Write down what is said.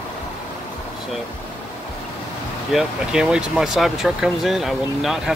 So, yep, I can't wait till my Cybertruck comes in. I will not have